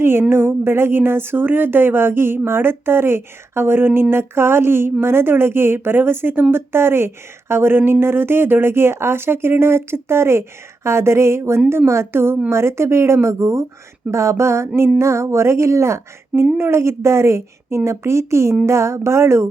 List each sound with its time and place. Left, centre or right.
0.0 s speech: right